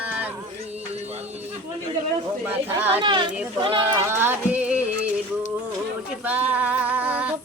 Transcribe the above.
ও মাথাটির পরে বুঝবা।